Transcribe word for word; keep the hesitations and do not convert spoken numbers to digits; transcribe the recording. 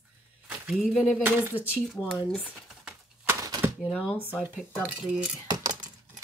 Even if it is the cheap ones, you know. So I picked up the